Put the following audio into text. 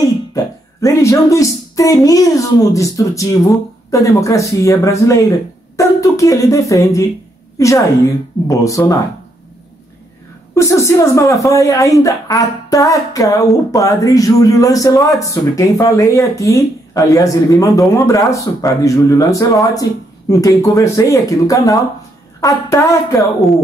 Direita, religião do extremismo destrutivo da democracia brasileira. Tanto que ele defende Jair Bolsonaro. O seu Silas Malafaia ainda ataca o padre Júlio Lancelotti, sobre quem falei aqui. Aliás, ele me mandou um abraço, padre Júlio Lancelotti, em quem conversei aqui no canal. Ataca o